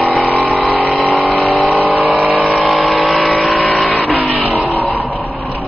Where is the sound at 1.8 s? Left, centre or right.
Right.